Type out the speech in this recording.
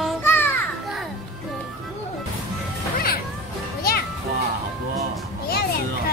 不要。哇，好多哦，不要两颗。